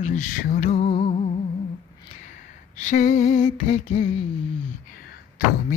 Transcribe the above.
শুরু, সেই থেকেই তুমি।